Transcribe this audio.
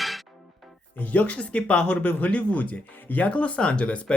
Йоркширські пагорби в Голлівуді. Як Лос-Анджелес.